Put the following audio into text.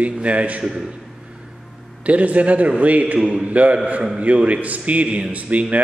Being natural. There is another way to learn from your experience. Being